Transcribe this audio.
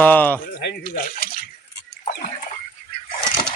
হ্যাঁ।